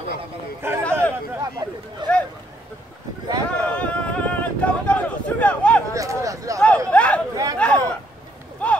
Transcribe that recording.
Down to Syria. 1, 2, 3, 4.